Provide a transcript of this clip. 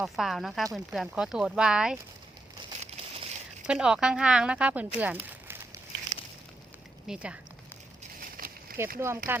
ฝ่าวๆนะคะเพื่อนๆขอโทษไว้ เพิ่นออกห่างๆนะคะเพื่อนๆนี่จ้ะ เก็บรวมกัน